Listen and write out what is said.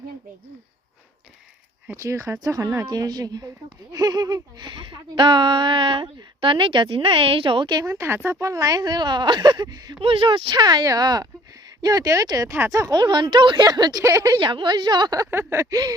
Hais tsis qhov txog qhov no ces tos nej cov txiv neej zaum ua ke pheej tham txog poj laib xwb los muaj zog tshaj yom. Yog tias wb tseem tham txog qoob hluas nraug yom ces yam muaj zog.